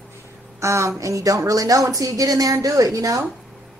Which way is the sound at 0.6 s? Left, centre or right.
Right.